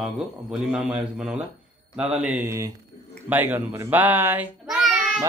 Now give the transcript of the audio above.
हो। भोलि मामु आएपछि बनाउला। दादाले बाई गर्नु पऱ्यो। बाई।